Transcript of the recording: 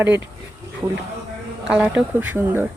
ফুল, কালারটাও খুব সুন্দর।